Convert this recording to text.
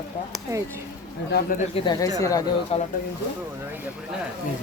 এই যে। এটা আপনাদেরকে দেখাইছি এর আগে, ওই কালারটা কিন্তু।